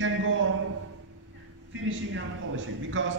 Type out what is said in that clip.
Can go on finishing and polishing because.